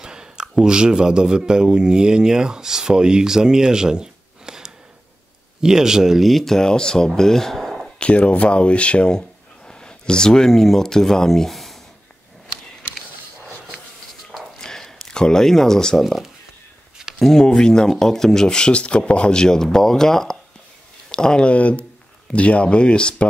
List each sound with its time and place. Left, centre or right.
0.0 s speech: centre
8.0 s speech: left; by 11.8 s centre
14.6 s a sound: centre
16.0 s speech: centre
17.2 s speech: centre